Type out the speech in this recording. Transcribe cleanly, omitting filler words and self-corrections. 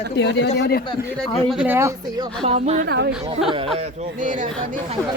เดี๋ยวเดี๋ยวเดี๋ยวเดี๋ยว แบบนี้เลย เอาอีกแล้ว สีออกมา บ่ามืดเอาอีก นี่แหละตอนนี้หันมา